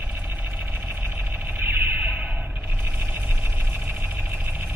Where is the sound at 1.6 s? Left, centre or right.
Right.